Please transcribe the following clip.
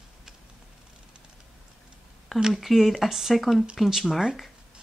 And we create a second pinch mark.